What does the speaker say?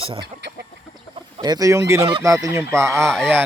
Ito yung ginamot natin yung paa. Ayan.